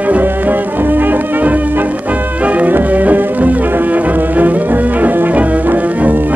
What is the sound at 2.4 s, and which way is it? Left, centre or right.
Music, right.